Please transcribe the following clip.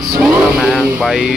Suka mang bai.